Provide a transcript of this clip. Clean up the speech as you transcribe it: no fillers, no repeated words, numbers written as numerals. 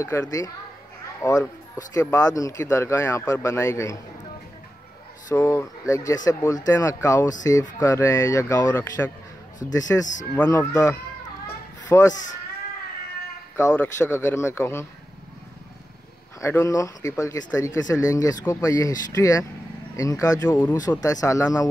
कर दी और उसके बाद उनकी दरगाह यहाँ पर बनाई गई। सो लाइक जैसे बोलते हैं ना, काउ सेव कर रहे हैं या गाँव रक्षक, so this is one of the first cow रक्षक अगर मैं कहूँ। I don't know people किस तरीके से लेंगे इसको, पर ये हिस्ट्री है। इनका जो उर्स होता है सालाना, वो।